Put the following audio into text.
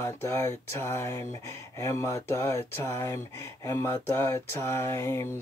My third time, and my third time, and my third time.